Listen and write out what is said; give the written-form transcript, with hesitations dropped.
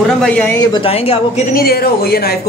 खुर्रम भाई आए, ये बताएंगे आपको कितनी देर हो गई है नाइफ को।